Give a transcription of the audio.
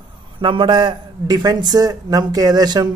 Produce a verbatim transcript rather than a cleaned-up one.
നമ്മുടെ ഡിഫൻസ് നമുക്ക് ഏകദേശം.